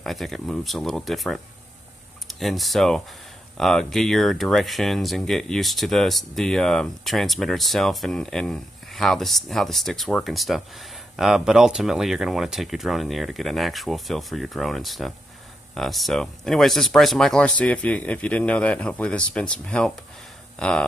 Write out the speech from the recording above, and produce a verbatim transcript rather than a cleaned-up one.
I think it moves a little different. And so uh, get your directions and get used to the, the um, transmitter itself and, and how this how the sticks work and stuff. Uh, but ultimately, you're gonna wanna take your drone in the air to get an actual feel for your drone and stuff. Uh, so anyways, this is Bryce and Michael R C. If you, if you didn't know that, hopefully this has been some help. Uh,